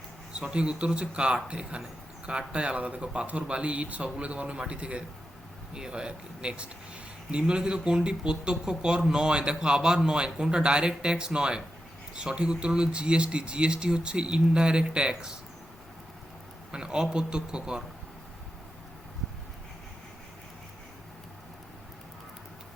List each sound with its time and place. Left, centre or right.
0.3 s a man's voice: centre
16.7 s a man's voice: centre